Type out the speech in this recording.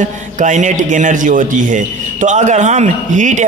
Kinetic energy होती है। तो अगर हम हीट।